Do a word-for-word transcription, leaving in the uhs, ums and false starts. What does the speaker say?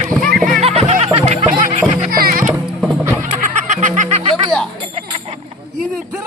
எப்படியா இது?